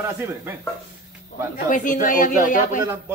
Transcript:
Ahora sí, ven. Pues si no, ella vio ya, pues.